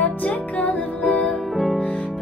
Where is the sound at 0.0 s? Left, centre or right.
Left.